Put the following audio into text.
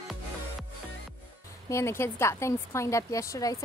Me and the kids got things cleaned up yesterday, so